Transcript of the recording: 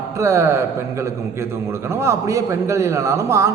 மற்ற பெண்களுக்கு முக்கியத்துவம் கொடுக்கணும். அப்படியே பெண்கள் இல்லைனாலும் ஆண்.